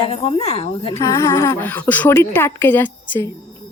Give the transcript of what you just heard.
কম না ওখানে। হ্যাঁ হ্যাঁ হ্যাঁ, ও শরীরটা আটকে যাচ্ছে।